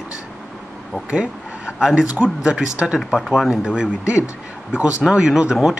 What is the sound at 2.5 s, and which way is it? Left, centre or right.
Speech, centre.